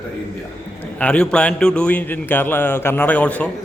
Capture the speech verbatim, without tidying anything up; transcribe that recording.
India. Are you plan to do it in Kerala, Karnataka also?